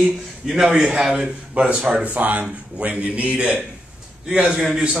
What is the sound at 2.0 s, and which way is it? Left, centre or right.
Speech, right.